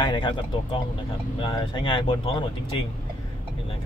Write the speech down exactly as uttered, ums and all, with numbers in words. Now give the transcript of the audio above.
นะครับกับตัวกล้องนะครับเวลาใช้งานบนท้องถนนจริงๆนะ